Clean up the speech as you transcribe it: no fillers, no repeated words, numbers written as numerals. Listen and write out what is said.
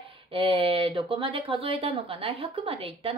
どこまで数えたのかな、100までいったの。